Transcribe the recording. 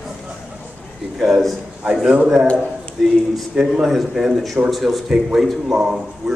Because I know that the stigma has been that short sales take way too long.